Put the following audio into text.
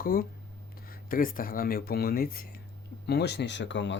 300 г полуниці, молочний шоколад.